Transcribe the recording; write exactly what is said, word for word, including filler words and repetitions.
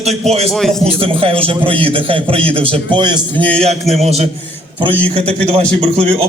Той поїзд пропустимо, хай вже проїде, хай проїде вже поїзд, ніяк не може проїхати під ваші бурхливі.